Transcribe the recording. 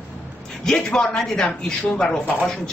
یک بار ندیدم ایشون و رفقاشون.